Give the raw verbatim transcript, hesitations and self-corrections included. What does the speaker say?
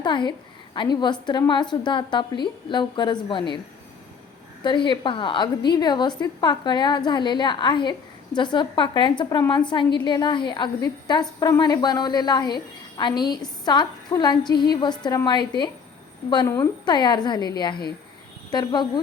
आहेत आणि वस्त्रमाळसुद्धा आता आपली लवकरच बनेल. तर हे पहा, अगदी व्यवस्थित पाकळ्या झालेल्या आहेत. जसं पाकळ्यांचं प्रमाण सांगितलेलं आहे अगदी त्याचप्रमाणे बनवलेलं आहे आणि सात फुलांची ही वस्त्रमाळ इथे बनवून तयार झालेली आहे. तर बघू.